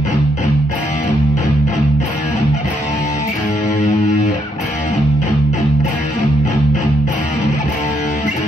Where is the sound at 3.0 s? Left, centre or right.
Left.